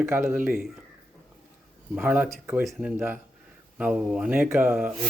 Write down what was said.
ಕಾಲದಲ್ಲಿ ಬಹಳ ಚಿಕ್ಕ ವಯಸ್ಸಿನಿಂದ ನಾವು ಅನೇಕ.